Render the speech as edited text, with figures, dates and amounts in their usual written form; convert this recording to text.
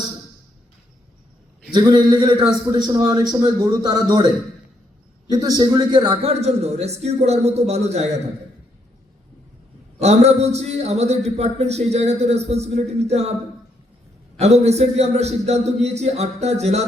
যেগুলি illegally transportation হয়, অনেক সময় গরু তারা ধরে, কিন্তু সেগুলিকে রাখার জন্য, রেস্কিউ করার মতো ভালো জায়গা থাকে। আমরা বলছি আমাদের ডিপার্টমেন্ট সেই জায়গাতে রেসপন্সিবিলিটি নিতে হবে। এবং রিসেন্টলি আমরা সিদ্ধান্ত নিয়েছি আটটা জেলা।